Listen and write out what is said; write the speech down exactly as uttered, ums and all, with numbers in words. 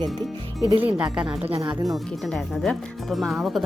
കരുതി ഇഡ്ഡലി ഉണ്ടാക്കാനാട്ടോ ഞാൻ ആദ്യം നോക്കിയിട്ടുണ്ടായിരുന്നത്. അപ്പോൾ മാവൊക്കെ.